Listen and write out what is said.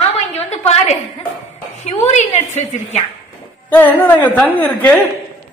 ஆமா, இங்க வந்து பாரு, யூரின் அடிச்சு வச்சிருக்கேன். ஏ, என்னடா இங்க தண்ணி இருக்கு?